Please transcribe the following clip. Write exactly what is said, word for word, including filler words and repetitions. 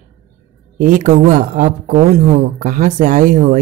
ए कौआ, आप कौन हो, कहाँ से आए हो?